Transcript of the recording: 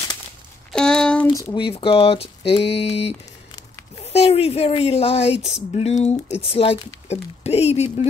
And we've got a very, very light blue. It's like a baby blue.